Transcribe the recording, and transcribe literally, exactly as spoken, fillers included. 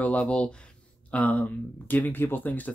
Level, um, giving people things to